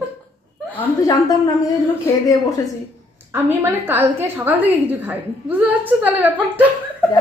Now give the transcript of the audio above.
আমি তো জানতাম না, আমি এই জন্য খেয়ে দিয়ে বসেছি। আমি মানে কালকে সকাল থেকে কিছু খাইনি, বুঝতে পারছো তাহলে ব্যাপারটা।